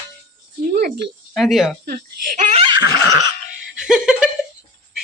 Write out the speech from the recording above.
മതി. മതിയോ?